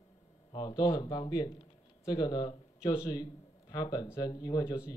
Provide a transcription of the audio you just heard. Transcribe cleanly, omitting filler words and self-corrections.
好，都很方便。这个呢，就是它本身因为就是。